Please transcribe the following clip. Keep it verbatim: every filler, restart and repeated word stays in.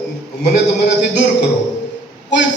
મને તમારાથી દૂર કરો. કોઈ.